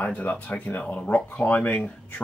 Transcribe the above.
I ended up taking it on a rock climbing trip.